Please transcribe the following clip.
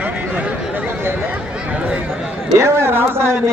ఏమైనా రామస్వామి?